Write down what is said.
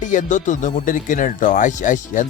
എന്തോ തിന്നുകൊണ്ടിരിക്കുന്നു കേട്ടോ. ഐഷ് ഐഷ്.